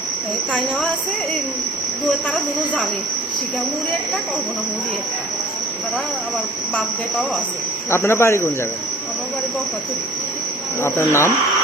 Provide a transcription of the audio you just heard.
তাই নেওয়া আছে। তারা দুটো জালে, শিখা মুড়ি একটা, কল্পনা মুড়ি একটা। তারা আবার বাপ বেটাও আছে। আপনার বাড়ি কোন জায়গায়? আমার বাড়ি বরপাথরি। আপনার নাম?